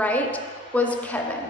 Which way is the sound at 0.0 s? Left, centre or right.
Left.